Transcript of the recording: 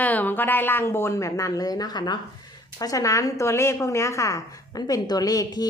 มันก็ได้ล่างบนแบบนั้นเลยนะคะเนาะเพราะฉะนั้นตัวเลขพวกนี้ค่ะ มันเป็นตัวเลขที่